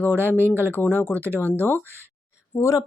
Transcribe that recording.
மீன்களுக்கு உணவு கொடுத்துட்டு வந்தோம். ஊரை.